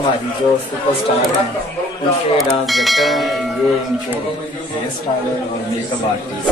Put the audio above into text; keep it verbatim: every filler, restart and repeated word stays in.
हमारी जो सुपरस्टार हैं उनके डांस डायरेक्टर हैं, ये उनके हेयर स्टाइलर और मेकअप आर्टिस्ट।